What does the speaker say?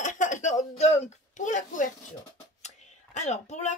Alors donc, pour la couverture. Alors, pour la